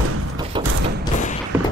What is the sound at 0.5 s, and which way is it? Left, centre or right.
Mechanisms, centre.